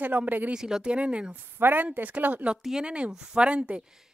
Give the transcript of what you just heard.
El hombre gris y lo tienen enfrente, es que lo tienen enfrente.